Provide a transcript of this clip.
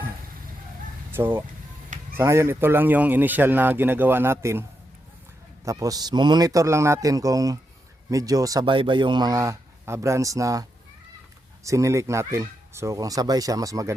So sa ngayon, ito lang yung initial na ginagawa natin. Tapos monitor lang natin kung medyo sabay ba yung mga branch na sinilik natin. So kung sabay siya, mas maganda.